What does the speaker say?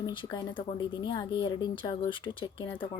ಮೆಣಸಿನ್ಕಾಯಿನ ತೊಗೊಂಡಿದ್ದೀನಿ. ಹಾಗೆ 2 ಇಂಚ್ ಆಗುವಷ್ಟು ಚಕ್ಕೆನ ತೊಗೊಂಡು.